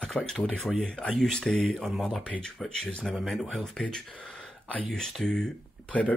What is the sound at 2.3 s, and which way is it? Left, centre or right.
Speech, centre.